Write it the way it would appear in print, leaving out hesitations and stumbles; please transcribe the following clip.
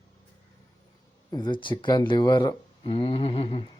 ಇದು chicken liver.